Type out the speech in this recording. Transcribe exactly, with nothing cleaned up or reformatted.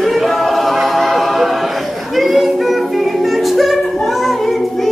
In the village, the quiet.